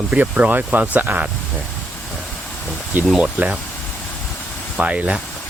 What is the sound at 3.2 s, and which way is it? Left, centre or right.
Speech, centre.